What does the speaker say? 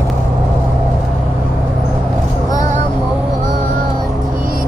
啊冇啊！天。